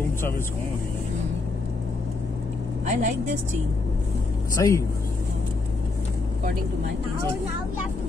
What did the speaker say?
Room service gone. I like this tea. सही। According to my taste. Now we have to.